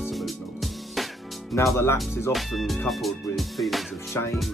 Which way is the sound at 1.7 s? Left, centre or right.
Left.